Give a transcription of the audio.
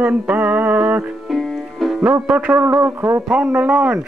And back. No better look upon the line.